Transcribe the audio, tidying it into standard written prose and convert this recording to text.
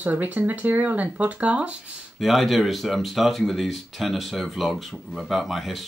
Written material and podcasts. The idea is that I'm starting with these 10 or so vlogs about my history.